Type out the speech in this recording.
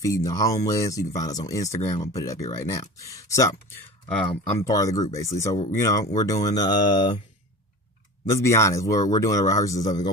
Feeding the homeless. You can find us on Instagram. I'll put it up here right now. So, I'm part of the group basically. So, you know, we're doing, let's be honest, we're doing the rehearsals of it.